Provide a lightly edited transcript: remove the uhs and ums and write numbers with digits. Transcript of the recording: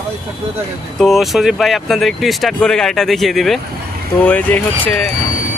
তো সজীব ভাই আপনাদের একটু স্টার্ট করে গাড়িটা দেখিয়ে দিবে। তো এই যে হচ্ছে।